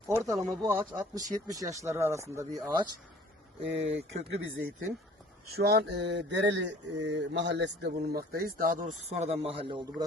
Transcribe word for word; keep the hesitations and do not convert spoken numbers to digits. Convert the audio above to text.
Ortalama bu ağaç altmış yetmiş yaşları arasında bir ağaç. E, köklü bir zeytin. Şu an e, Dereli e, mahallesinde bulunmaktayız. Daha doğrusu sonradan mahalle oldu. Burası.